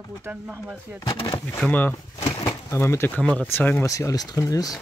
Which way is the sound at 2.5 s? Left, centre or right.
Left.